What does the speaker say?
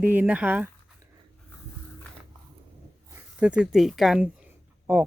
ดีนะคะ สถิติการ ออก